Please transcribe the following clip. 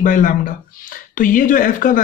By lambda. तो ये जो एफ का